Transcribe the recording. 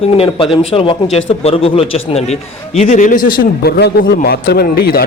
నేను 10 నిమిషాలు వాకింగ్ చేస్తే బొర్రా గుహలు వచ్చేస్తుందండి. ఇది రైల్వే స్టేషన్ బొర్రా గుహలు మాత్రమేనండి. ఇది.